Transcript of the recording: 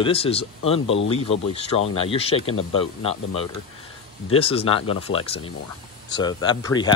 This is unbelievably strong now. You're shaking the boat, not the motor. This is not going to flex anymore. So I'm pretty happy.